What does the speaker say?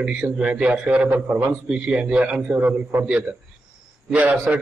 Condition जो है, they are favorable for one species and they are unfavorable for the other. There are certain